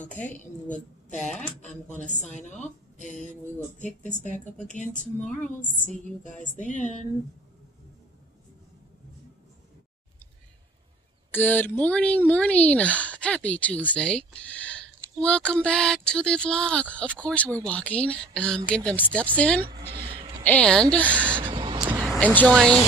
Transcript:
Okay, and with that, I'm going to sign off, and we will pick this back up again tomorrow. See you guys then. Good morning, morning. Happy Tuesday. Welcome back to the vlog. Of course, we're walking, getting them steps in and enjoying.